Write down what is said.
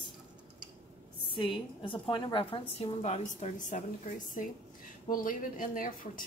C as a point of reference. Human body's 37 degrees C. We'll leave it in there for